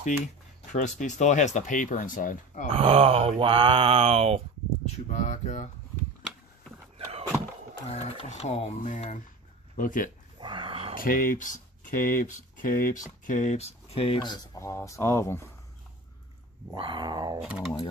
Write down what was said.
Crispy, crispy. Still has the paper inside. Oh, wow. Chewbacca. No. Oh, man. Look at wow. Capes, capes, capes, capes, capes. That is awesome. All of them. Wow. Oh, my